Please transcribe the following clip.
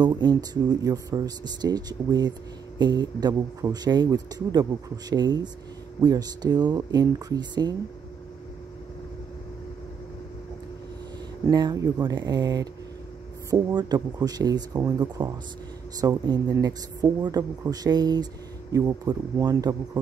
Go into your first stitch with a double crochet, with 2 double crochets. We are still increasing. Now you're going to add 4 double crochets going across. So in the next 4 double crochets, you will put 1 double crochet.